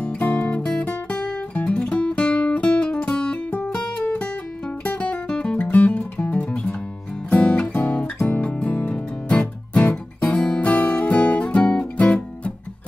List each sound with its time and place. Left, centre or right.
0.0 s music: left
4.8 s music: left
5.6 s music: left